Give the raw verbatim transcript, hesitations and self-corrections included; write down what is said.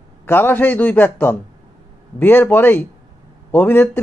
কারা সেই দুই প্রাক্তন? বিয়ের পরেই অভিনেত্রী।